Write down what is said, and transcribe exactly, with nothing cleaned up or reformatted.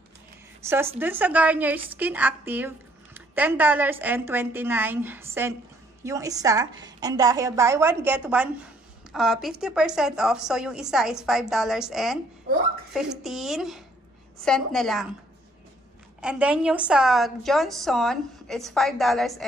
So, dun sa Garnier Skin Active, ten dollars and twenty-nine cents yung isa. And dahil buy one, get one, uh, fifty percent off. So, yung isa is five dollars and fifteen cents na lang. And then, yung sa Johnson, it's five dollars.